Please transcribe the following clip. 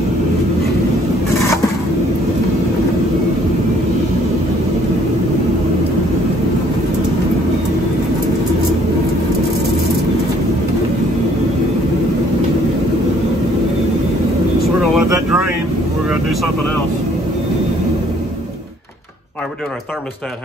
So we're gonna let that drain. We're gonna do something else. All right, we're doing our thermostat.